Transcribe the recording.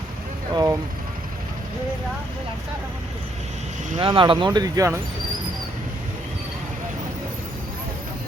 ഇങ്ങനെ നടന്നുകൊണ്ടിരിക്കുകയാണ്.